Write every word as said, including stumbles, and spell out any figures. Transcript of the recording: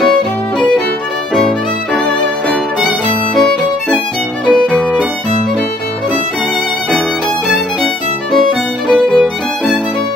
(no speech)